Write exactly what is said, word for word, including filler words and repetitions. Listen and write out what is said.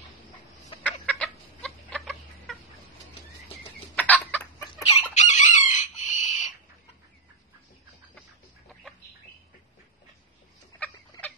(no speech)